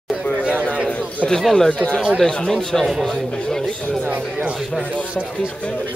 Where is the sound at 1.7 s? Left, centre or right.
Left.